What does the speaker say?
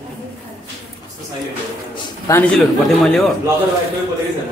पानी चाहिँ ल्याउनु पर्थ्यो मैले हो।